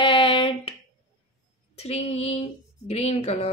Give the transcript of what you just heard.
Red, 3 green color.